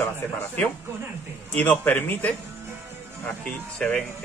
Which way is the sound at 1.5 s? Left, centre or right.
Left.